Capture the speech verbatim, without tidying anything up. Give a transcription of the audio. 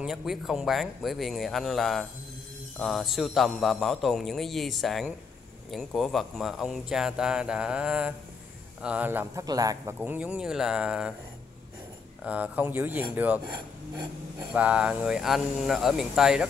Nhất quyết không bán, bởi vì người anh là uh, sưu tầm và bảo tồn những cái di sản, những cổ vật mà ông cha ta đã uh, làm thất lạc và cũng giống như là uh, không giữ gìn được. Và người Anh ở miền Tây rất.